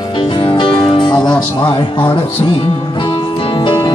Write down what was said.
I lost my heart at sea.